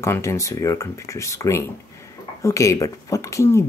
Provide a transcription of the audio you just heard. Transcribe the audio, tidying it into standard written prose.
Contents of your computer screen. Okay, but what can you